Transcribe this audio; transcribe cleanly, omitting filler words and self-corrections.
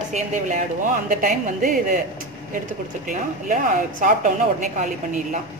சேர்ந்தே விளையாடுவோம். அந்த டைம் வந்து இதை எடுத்து கொடுத்துக்கலாம். இல்லை சாப்பிட்டோன்னா உடனே காலி பண்ணிடலாம்.